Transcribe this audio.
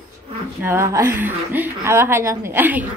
Hawakan. Hawakan lang. Ay.